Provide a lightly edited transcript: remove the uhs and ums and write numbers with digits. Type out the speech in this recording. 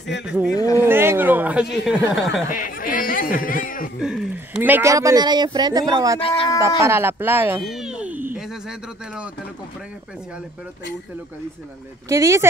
Negro. Allí. Me quiero poner ahí enfrente, pero va a tapar a la plaga. Ese centro te lo compré en especial, espero te guste lo que dice la letra. ¿Qué dice?